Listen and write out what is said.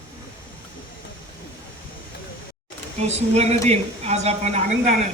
तो सुवर्ण दिन आज आपण आनंदानं.